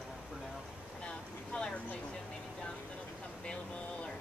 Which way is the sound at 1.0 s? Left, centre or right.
Left.